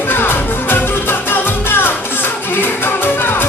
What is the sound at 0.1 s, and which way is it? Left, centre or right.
Music, left.